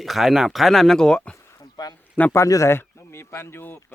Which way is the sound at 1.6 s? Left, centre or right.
Left.